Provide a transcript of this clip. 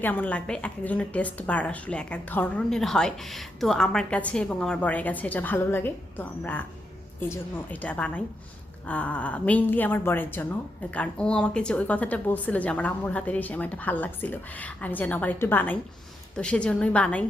কেমন লাগবে। এক একজনের টেস্ট বার আসলে এক এক ধরনের হয়। তো আমার কাছে এবং আমার বরের কাছে এটা ভালো লাগে, তো আমরা এই জন্য এটা বানাই, মেইনলি আমার বরের জন্য, কারণ ও আমাকে যে ওই কথাটা বলছিল যে আমার আম্মুর হাতের এই সেমাইটা ভালো লাগছিল, আমি যেন আবার একটু বানাই, তো সেজন্যই বানাই।